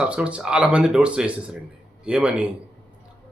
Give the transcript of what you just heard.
Subscribers చాలామంది doubts చేసేసారండి. ఏమని?